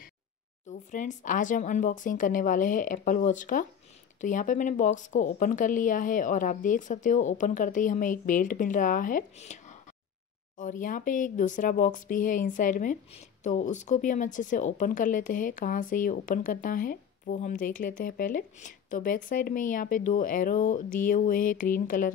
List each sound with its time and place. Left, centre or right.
0.7 s a woman's voice: left
10.6 s a woman's voice: left